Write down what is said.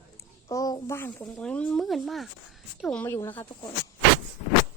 โอ้บ้านผมตรงนี้มันมืดมาก ที่ผมมาอยู่นะครับทุกคน